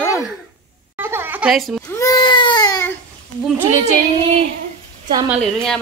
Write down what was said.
Rice. बुम्चुले चाहिँ चामलहरू यहाँ।